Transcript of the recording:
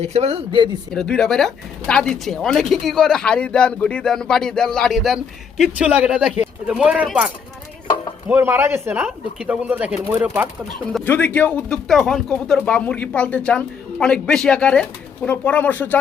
দেখতে পাচ্ছেন, দিয়ে দিচ্ছে। এটা দুইটা পায়রা তা দিচ্ছে। অনেকে কি করে, হাড়ি দেন, গুড়ি দেন, বাড়ি দেন, লাড়ি দেন, কিচ্ছু লাগে না। দেখে এই যে ময়ূরের পাক, ময়ূর মারা গেছে না, দুঃখিত বন্ধুরা। দেখেন ময়ূরের পাক কত সুন্দর। যদি কেউ উদ্যোক্তা হন, কবুতর বা মুরগি পালতে চান অনেক বেশি আকারে, কোনো পরামর্শ চান।